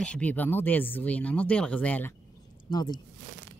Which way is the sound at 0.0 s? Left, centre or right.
Centre.